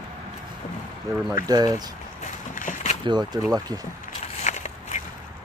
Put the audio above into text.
They were my dad's. I feel like they're lucky.